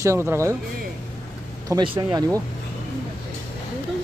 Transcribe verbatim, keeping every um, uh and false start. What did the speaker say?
시장으로 들어가요? 예. 도매시장이 아니고?